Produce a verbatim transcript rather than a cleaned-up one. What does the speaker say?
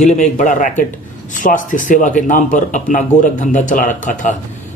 जिले में एक बड़ा रैकेट स्वास्थ्य सेवा के नाम पर अपना गोरख धंधा चला रखा था।